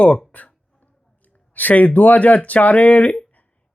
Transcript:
সেই 2004-এর।